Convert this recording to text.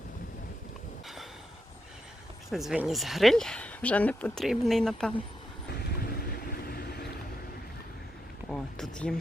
Хтось виніс гриль, вже не потрібний, напевно. О, тут їм.